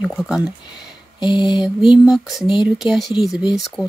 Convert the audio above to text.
よくわかんない。ウィンマックスネイルケアシリーズベースコー。